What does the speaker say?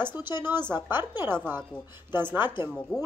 Slučajno za partnera vagu, da znate mogu.